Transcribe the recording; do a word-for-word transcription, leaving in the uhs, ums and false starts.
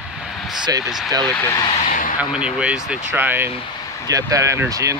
Say this delicately, how many ways they try and get that energy in.